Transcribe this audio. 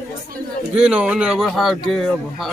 جينا وقلنا لابويا حقك إيه يابا؟ حقك.